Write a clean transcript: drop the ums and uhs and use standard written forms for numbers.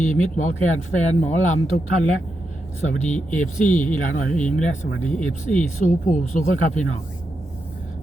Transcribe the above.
มิตรหมอแคนแฟนหมอลำทุกท่านและ สวัสดี FC อีหลาหน่อยอิงและสวัสดี FC สู่ผู้สู่คนครับพี่น้อง